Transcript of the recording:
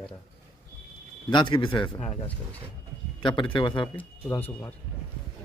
जांच के विषय है सर? हाँ, जांच का विषय है। क्या परिचय हुआ सर आपकी? सुधांशु कुमार।